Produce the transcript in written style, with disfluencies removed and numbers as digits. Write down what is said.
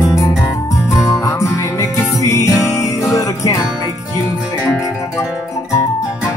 I may make you feel, but I can't make you think.